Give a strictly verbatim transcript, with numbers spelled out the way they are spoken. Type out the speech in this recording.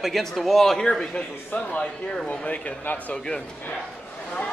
Against the wall here because the sunlight here will make it not so good.